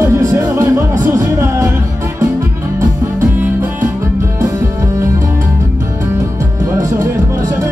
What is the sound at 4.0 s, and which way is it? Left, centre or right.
Music, right.